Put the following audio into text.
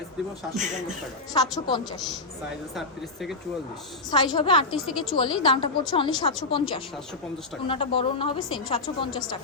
দিব 750 টাকা। 750। সাইজ আছে 38 থেকে 44। সাইজ হবে 38 থেকে 44, দামটা পড়ছে অনলি 750। 750 টাকা। ওনাটা বড় না হবে, সেম 750 টাকা।